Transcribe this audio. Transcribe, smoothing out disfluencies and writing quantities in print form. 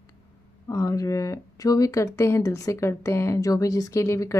और जो भी करते हैं दिल से करते हैं, जो भी जिसके लिए भी करते।